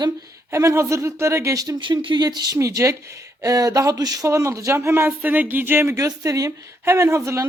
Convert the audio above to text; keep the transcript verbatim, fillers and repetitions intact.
Hemen hazırlıklara geçtim çünkü yetişmeyecek. Ee, daha duş falan alacağım. Hemen size ne giyeceğimi göstereyim. Hemen hazırlanıp.